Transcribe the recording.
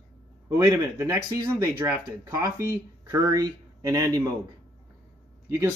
But wait a minute. The next season, they drafted Coffey, Curry, and Andy Moog. You can